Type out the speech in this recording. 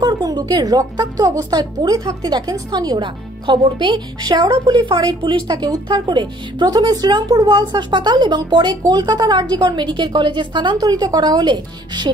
কুণ্ডুকে রক্তাক্ত অবস্থায় পড়ে থাকতে দেখেন স্থানীয়রা। খবর পেয়ে শেওড়াফুলি ফাঁড়ির পুলিশ তাকে উদ্ধার করে প্রথমে শ্রীরামপুর ওয়ালশ হাসপাতাল এবং পরে কলকাতার আরজিকর মেডিকেল কলেজে স্থানান্তরিত করা হলে।